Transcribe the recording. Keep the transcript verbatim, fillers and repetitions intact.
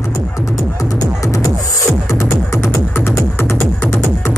(no speech)